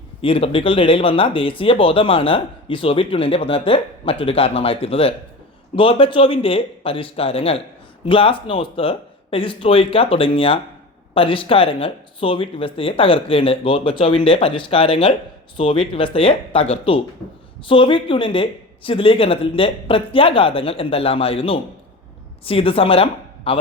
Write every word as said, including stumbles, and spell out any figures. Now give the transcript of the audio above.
ഈ റിപ്പബ്ലിക്കുകളുടെ ഇടയിൽ വന്ന ദേശീയ ബോധമാണ് ഈ സോവിയറ്റ് യൂണിയന്റെ പതനത്തെ മറ്റൊരു കാരണമായി തീർന്നത്. ഗോർബച്ചോവിന്റെ പരിഷ്കാരങ്ങൾ, ഗ്ലാസ് നോസ്ത്, പെരിസ്ട്രോയിക്ക തുടങ്ങിയ പരിഷ്കാരങ്ങൾ സോവിയറ്റ് വ്യവസ്ഥയെ തകർക്കുകയുണ്ട്. ഗോർബച്ചോവിന്റെ പരിഷ്കാരങ്ങൾ സോവിയറ്റ് വ്യവസ്ഥയെ തകർത്തു. സോവിയറ്റ് യൂണിയന്റെ ശിഥിലീകരണത്തിന്റെ പ്രത്യാഘാതങ്ങൾ എന്തെല്ലാമായിരുന്നു? ശീതസമരം.